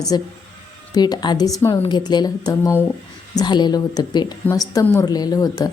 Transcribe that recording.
पीठ आधीच मळून घेतलेलं होतं, मऊ झालेलं होतं पीठ, मस्त मुरलेलं होतं.